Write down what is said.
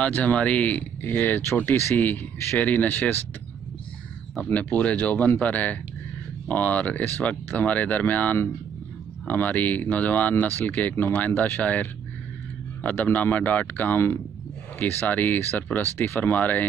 आज हमारी ये छोटी सी शेरी नशिस्त अपने पूरे जोबन पर है और इस वक्त हमारे दरमियान हमारी नौजवान नस्ल के एक नुमाइंदा शायर adabnama.com की सारी सरपरस्ती फरमा रहे।